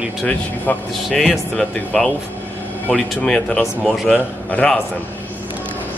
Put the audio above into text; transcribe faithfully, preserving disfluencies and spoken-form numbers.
Liczyć i faktycznie jest tyle tych wałów. Policzymy je teraz może razem.